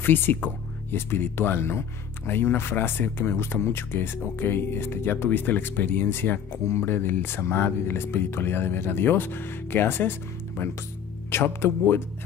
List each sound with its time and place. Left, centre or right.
0.0 s speech: left
11.3 s speech: left